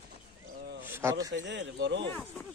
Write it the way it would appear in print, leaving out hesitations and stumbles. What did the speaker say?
বড় সাইজের বড়।